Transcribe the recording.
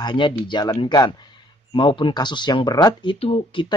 Hanya dijalankan. Maupun kasus yang berat itu kita.